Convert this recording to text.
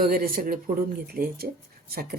वगैरे सगळे फोडून घेतले याचे साखर.